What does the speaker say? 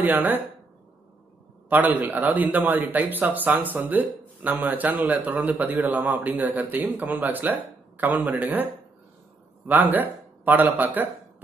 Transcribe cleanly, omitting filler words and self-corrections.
மாதிரியான பாடல்கள், அதாவது இந்த மாதிரி types of songs வந்து நம்ம சேனல்ல தொடர்ந்து பதிவிடலாமா அப்படிங்கிற கருத்தையும் கமெண்ட் பாக்ஸ்ல கமெண்ட் பண்ணிடுங்க. வாங்க பாடலை பார்க்க.